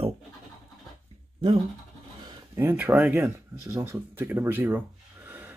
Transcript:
No. No. And try again. This is also ticket number 0.